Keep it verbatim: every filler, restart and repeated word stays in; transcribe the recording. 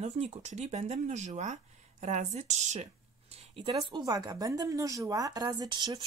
Mianowniku, czyli będę mnożyła razy trzy. I teraz uwaga, będę mnożyła razy trzy.